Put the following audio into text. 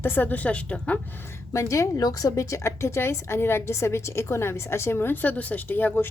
तर 67. हां, म्हणजे लोकसभेचे 48 आणि राज्यसभेचे 19 असे मिळून 67. ह्या गोष्टी.